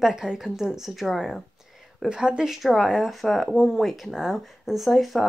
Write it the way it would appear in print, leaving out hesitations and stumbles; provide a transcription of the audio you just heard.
Beko condenser dryer. We've had this dryer for 1 week now, and so far